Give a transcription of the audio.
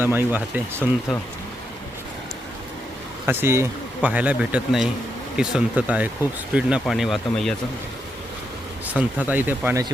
माई वाहते. संथ अशी पाहायला भेटत नाही की संथता आहे. खूप स्पीडनं पाणी वाहतं मैयाचं. संथता इथे पाण्याची.